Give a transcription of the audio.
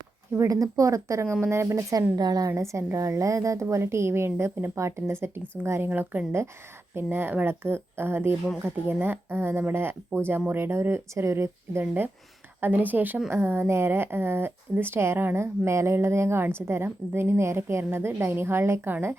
ഇവിടുന്ന് പുറത്തിറങ്ങുമ്പോൾ തന്നെ പിന്നെ സെൻട്രലാണ്. സെൻട്രലിൽ അതുപോലെ TV ഉണ്ട്, പിന്നെ പാട്ടിന്റെ സെറ്റിങ്സും കാര്യങ്ങളൊക്കെ ഉണ്ട്. പിന്നെ വിളക്ക് ദീപം കത്തിക്കുന്ന നമ്മുടെ പൂജാമുറിയുടെ ഒരു ചെറിയൊരു ഇതുണ്ട്. അതിനുശേഷം നേരെ ഇത് സ്റ്റെയറാണ്. മേലെയുള്ളത് ഞാൻ കാണിച്ചു തരാം. ഇതിനി നേരെ കയറുന്നത് ഡൈനിങ് ഹാളിലേക്കാണ്.